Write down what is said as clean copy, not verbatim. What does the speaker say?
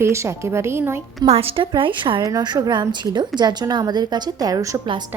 Fresh একেবারেই নয়। মাছটা প্রায় 950 গ্রাম ছিল, যার জন্য আমাদের কাছে 1300 প্লাস।